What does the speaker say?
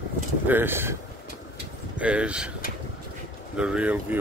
This is the real view.